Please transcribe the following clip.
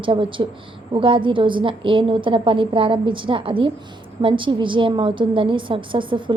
ఉగాది రోజున ఏ నూతన పని ప్రారంభించినా అది మంచి విజయం అవుతుందని, సక్సెస్ఫుల్.